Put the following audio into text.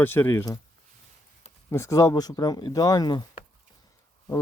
Короче, ріже. Не сказав би, що прям ідеально.